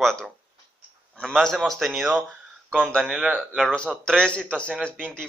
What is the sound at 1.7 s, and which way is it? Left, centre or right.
Speech, centre.